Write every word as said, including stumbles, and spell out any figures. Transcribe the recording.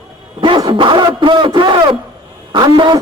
দেশ ভারত রয়েছে। আমরা।